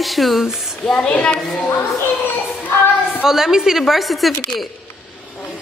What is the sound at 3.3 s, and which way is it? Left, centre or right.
A woman's voice, centre.